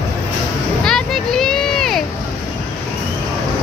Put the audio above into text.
Ate Glee!